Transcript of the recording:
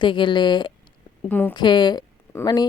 গেলে মুখে মানে।